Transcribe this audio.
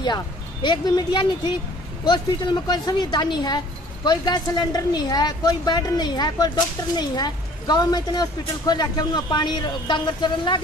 एक भी मीडिया नहीं थी। हॉस्पिटल में कोई सुविधा नहीं है, कोई गैस सिलेंडर नहीं है, कोई बेड नहीं है, कोई डॉक्टर नहीं है। गांव में इतने हॉस्पिटल खोल रखे, उनमें पानी डांगर चरण लग।